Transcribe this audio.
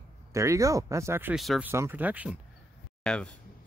There you go. That's actually served some protection. I have